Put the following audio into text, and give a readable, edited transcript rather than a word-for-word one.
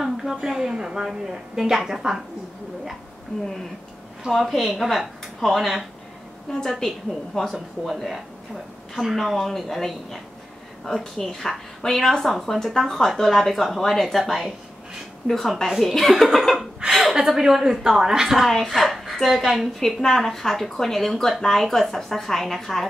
รอบแรกยังแบบว่าเนี่ยยังอยากจะฟังอีกอยู่เลยอะ เพราะว่าเพลงก็แบบเพราะนะ น่าจะติดหูพอสมควรเลยอะแบบทำนองหรืออะไรอย่างเงี้ย โอเคค่ะ วันนี้เราสองคนจะต้องขอตัวลาไปก่อนเพราะว่าเดี๋ยวจะไปดูคำแปลเพลง เราจะไปดูอันอื่นต่อนะ ใช่ค่ะ เจอกันคลิปหน้านะคะ ทุกคนอย่าลืมกดไลค์กด Subscribe นะคะ